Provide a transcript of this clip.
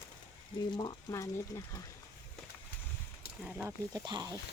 ลือเมาะมานิดนะคะ รอบนี้จะถ่าย